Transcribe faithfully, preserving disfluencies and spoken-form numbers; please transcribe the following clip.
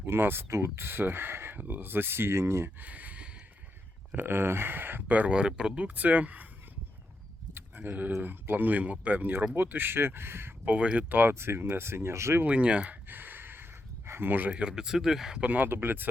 У нас тут е, засіяні е, перша репродукція. Е, Плануємо певні роботи ще по вегетації, внесення живлення. Може, гербіциди понадобляться.